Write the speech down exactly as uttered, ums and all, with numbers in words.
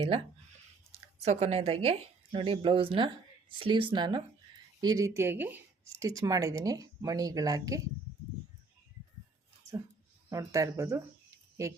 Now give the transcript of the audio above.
ಇಲ್ಲ. ಸೊ ಕೊನೆಯದಾಗಿ ನೋಡಿ, ಬ್ಲೌಸ್ನ ಸ್ಲೀವ್ಸ್ ನಾನು ಈ ರೀತಿಯಾಗಿ ಸ್ಟಿಚ್ ಮಾಡಿದ್ದೀನಿ ಮಣಿಗಳಾಕಿ. ಸೊ ನೋಡ್ತಾ ಇರ್ಬೋದು ಹೇಗೆ.